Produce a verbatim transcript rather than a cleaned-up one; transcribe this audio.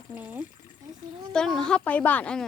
แหม ตอนนั้นเฮาไปบ้านอันนั้น.